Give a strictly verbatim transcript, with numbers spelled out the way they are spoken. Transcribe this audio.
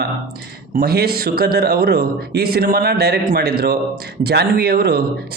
ಮಹೇಶ್ ಸುಖದರ್ ಅವರು ಈ ಸಿನಿಮಾನ ಡೈರೆಕ್ಟ್ ಮಾಡಿದರು. ಜಾನ್ವಿ ಅವರು.